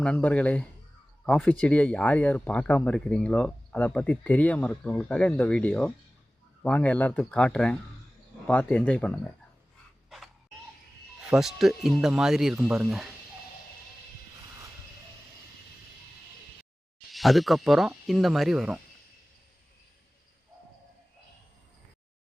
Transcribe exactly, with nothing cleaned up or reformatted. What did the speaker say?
நண்பர்களே, காஃபி செடியை யார் யார் பார்க்காம இருக்கிறீங்களோ, அதை பற்றி தெரியாமல் இருக்கிறவங்களுக்காக இந்த வீடியோ. வாங்க எல்லாத்துக்கும் காட்டுறேன், பார்த்து என்ஜாய் பண்ணுங்கள். ஃபஸ்ட்டு இந்த மாதிரி இருக்கும் பாருங்கள். அதுக்கப்புறம் இந்த மாதிரி வரும்.